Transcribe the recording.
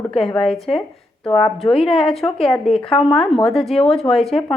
કહેવાય છે. તો આપ જોઈ રહ્યા છો કે આ દેખાવમાં મધ જેવો જ હોય છે, પણ.